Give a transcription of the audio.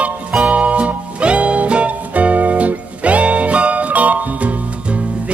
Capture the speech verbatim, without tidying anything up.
(no speech)